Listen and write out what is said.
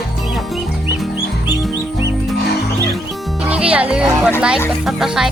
นี่ครับ ทีนี้ก็อย่าลืมกดไลค์ กด subscribe.